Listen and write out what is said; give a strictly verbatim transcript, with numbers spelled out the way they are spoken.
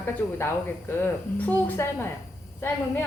바깥쪽으로 나오게끔 음. 푹 삶아요. 삶으면.